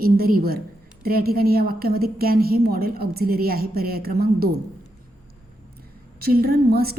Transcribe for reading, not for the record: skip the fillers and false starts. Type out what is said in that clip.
In the river. तर या ठिकाणी या वाक्यामध्ये कॅन हे मॉडेल ऑक्झिलरी आहे, पर्याय क्रमांक 2. Children must.